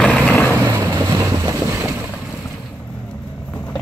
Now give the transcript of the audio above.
(no speech)